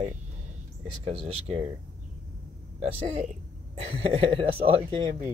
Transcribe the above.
It's because they're scared. That's it. That's all it can be.